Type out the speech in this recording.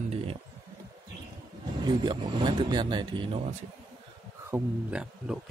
Thì ưu điểm của cái máy tuabin này thì nó sẽ không giảm độ.